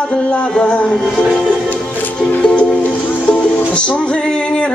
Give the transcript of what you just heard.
The lover. Something in